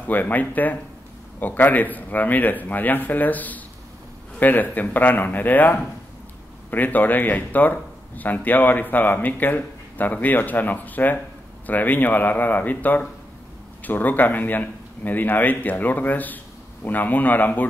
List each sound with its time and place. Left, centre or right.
0.0 s speech: left